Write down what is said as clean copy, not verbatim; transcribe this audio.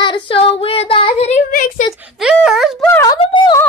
That is so weird. That didn't even make sense. There's blood on the wall.